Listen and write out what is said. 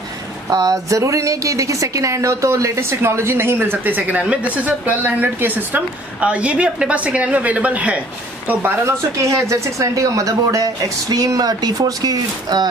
ज़रूरी नहीं है कि देखिए सेकंड हैंड हो तो लेटेस्ट टेक्नोलॉजी नहीं मिल सकती सेकंड हैंड में। This is a 1200K system, ये भी अपने पास सेकंड हैंड में अवेलेबल है। तो 12900K है, Z690 का मदरबोर्ड है, एक्सट्रीम T-Force की।